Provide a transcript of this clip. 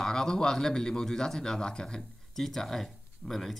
اعراضه، هو أغلب اللي موجودات هنا ذاكرهن. اي منعي.